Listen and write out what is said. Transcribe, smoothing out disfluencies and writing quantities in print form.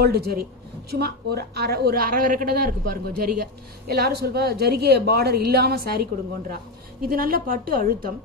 Gold zari சும்மா ஒரு அரை வரக்கடை தான் இருக்கு பாருங்க ஜரிகை. எல்லாரும் சொல்வா ஜரிகை பார்டர் இல்லாம சாரி கொடுங்கன்றா. இது நல்ல பட்டு அழுத்தம்.